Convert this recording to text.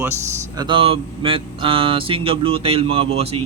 Boss. Ito, Singa Blue Tail mga bossing.